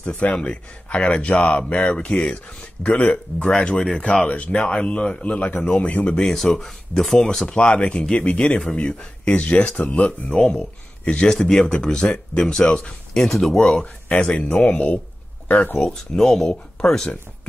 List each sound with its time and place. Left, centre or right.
0.0 s speech: left
5.6 s speech: centre
5.9 s speech: left
6.1 s speech: centre
7.4 s speech: centre
10.3 s speech: left
11.2 s speech: centre
13.7 s speech: left
15.8 s speech: centre